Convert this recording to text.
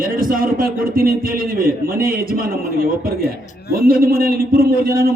2000 ರೂಪಾಯಿ ಕೊಡ್ತೀನಿ ಅಂತ ಹೇಳಿದೀವಿ. ಮನೆ ಯಜಮಾನ ಮನೆಗೆ ಒಬ್ಬರಿಗೆ, ಒಂದೊಂದು ಮನೆಯಲ್ಲಿ ಇಬ್ಬರು ಮೂರು ಜನ.